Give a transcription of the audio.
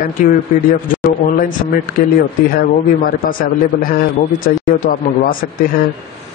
की हुई PDF जो ऑनलाइन सबमिट के लिए होती है वो भी हमारे पास अवेलेबल हैं, वो भी चाहिए हो तो आप मंगवा सकते हैं।